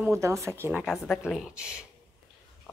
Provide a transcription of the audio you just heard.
Mudança aqui na casa da cliente.